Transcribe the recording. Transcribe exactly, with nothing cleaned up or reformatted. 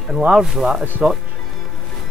Enlarge that as such.